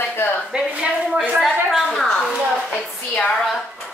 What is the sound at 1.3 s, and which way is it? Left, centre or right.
Speech, centre.